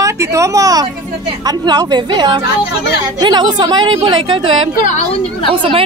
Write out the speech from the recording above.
Ti to mo an hlau ve ve a. Rina u samai rei bulai kal tu em u samai.